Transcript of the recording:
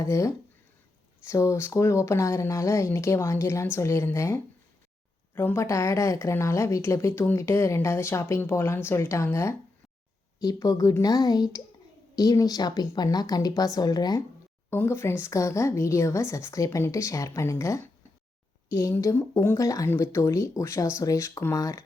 அது. So school open ஆகிறனால இன்றைக்கே வாங்கிடலான்னு சொல்லியிருந்தேன். ரொம்ப டயர்டாக இருக்கிறனால வீட்டில் போய் தூங்கிட்டு ரெண்டாவது ஷாப்பிங் போகலான்னு சொல்லிட்டாங்க. இப்போது good night. Evening shopping பண்ணால் கண்டிப்பாக சொல்கிறேன். உங்கள் ஃப்ரெண்ட்ஸ்க்காக வீடியோவை சப்ஸ்கிரைப் பண்ணிவிட்டு ஷேர் பண்ணுங்கள். என்றும் உங்கள் அன்பு தோழி உஷா சுரேஷ்குமார்.